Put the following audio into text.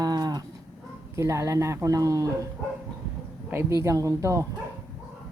Kilala na ako ng kaibigan kong to.